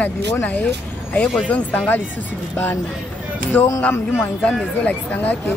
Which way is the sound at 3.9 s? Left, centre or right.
Left.